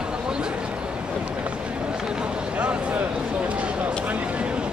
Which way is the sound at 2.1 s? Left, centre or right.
Right.